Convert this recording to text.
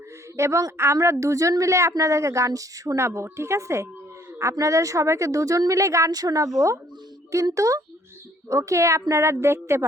এবং আমরা দুজন মিলে আপনাদেরকে গান শোনাবো, ঠিক আছে? আপনাদের সবাইকে দুজন মিলে গান শোনাবো, কিন্তু ওকে আপনারা দেখতে।